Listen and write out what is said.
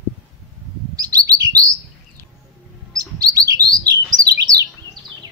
(no speech)